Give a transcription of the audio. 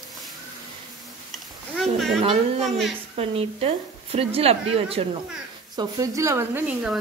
So இதை நல்லா mix பண்ணிவிட்டு ஃப்ரிட்ஜில் அப்படியே வச்சிடணும். ஸோ ஃப்ரிட்ஜில் வந்து நீங்கள்